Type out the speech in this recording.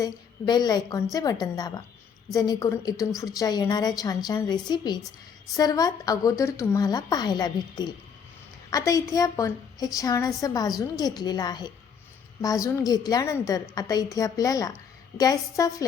Bell आयकॉनचे button दाबा, जेणेकरून इथून पुढच्या येणाऱ्या छान छान रेसिपीज सर्वात अगोदर तुम्हाला पाहायला भेटतील. आता इथे आपण हे छान असं भाजून घेतलेलं आहे. भाजून घेतल्यानंतर आता इथे आपल्याला गॅसचा फ्लेम